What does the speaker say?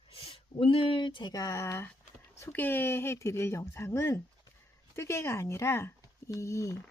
오늘 제가 소개해 드릴 영상은 뜨개가 아니라 이